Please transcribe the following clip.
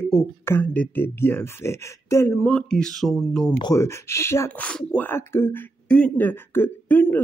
Aucun de tes bienfaits, tellement ils sont nombreux. Chaque fois que une